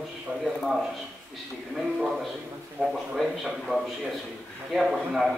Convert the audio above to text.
Ασφαλείας Νάουσας. Η συγκεκριμένη πρόταση, όπως προέκυψε από την παρουσίαση και από την